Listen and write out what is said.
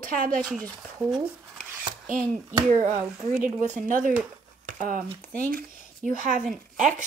Tab that you just pull, and you're greeted with another thing. You have an